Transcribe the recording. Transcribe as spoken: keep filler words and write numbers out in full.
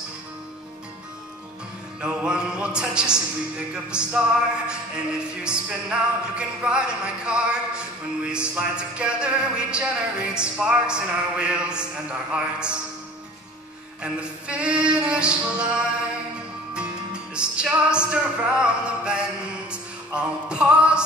No one will touch us if we pick up a star. And if you spin out, you can ride in my car. When we slide together, we generate sparks in our wheels and our hearts. And the finish line is just around the bend. I'll pause.